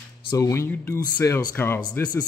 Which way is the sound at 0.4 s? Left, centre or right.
Left.